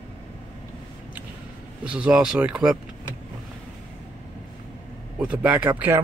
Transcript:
This is also equipped with a backup camera.